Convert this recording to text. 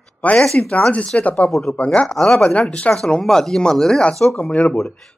Biasing டிரான்சிஸ்டரே தப்பாக போட்டிருப்பாங்க. அதனால் பார்த்தீங்கன்னா டிஸ்ட்ராக்ஷன் ரொம்ப அதிகமாக இருந்தது. அசோக் கம்பெனியோட போர்டு.